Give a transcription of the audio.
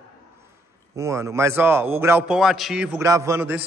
Um ano. Mas, ó, o Galpão ativo, gravando desse